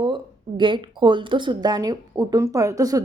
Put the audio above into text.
Gate खोलतो सुद्धा आणि उठून पळतो सुद्धा.